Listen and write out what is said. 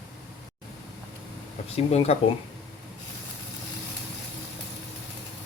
ครับ ซิมเบิ่งครับผม